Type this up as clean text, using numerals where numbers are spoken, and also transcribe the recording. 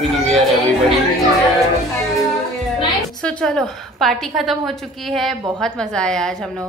New Year everybody. So चलो, party ख़त्म हो चुकी है, बहुत मज़ा आया आज हम लोगों।